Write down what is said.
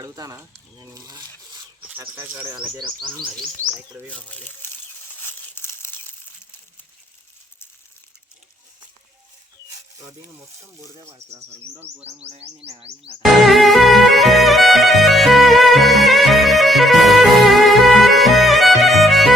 అడుగుతానా నేను టక్ కడగాల, జర పని ఉన్నది, ఇక్కడ పోయి కావాలి. సో దీన్ని మొత్తం బురదే పడుతుంది అసలు. ఉండలు ఘోరంగా ఉన్నాయి అని నేను అడిగిందట.